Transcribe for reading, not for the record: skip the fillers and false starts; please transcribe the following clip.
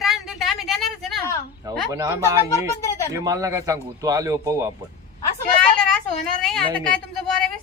आणून दिलं तर आम्ही देणारच आहे ना. हा. अहो, पण तुमचा नंबर पण दे त्यांना. हे मला नका सांगू, तू आले हो पाहू आपण. ते असं कसं? आल्यावर असं होणार नाही आता. नाही, काय तुमचं बोऱ्या.